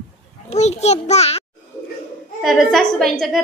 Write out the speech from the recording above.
तर सासूबाईंच्या घर.